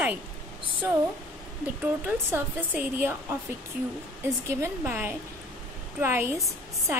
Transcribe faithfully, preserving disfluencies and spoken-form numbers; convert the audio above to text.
Side. So the total surface area of a cube is given by twice side.